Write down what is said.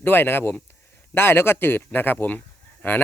ด้วยนะครับผม ได้แล้วก็จืดนะครับผม